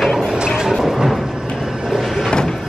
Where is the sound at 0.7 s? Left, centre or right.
Centre.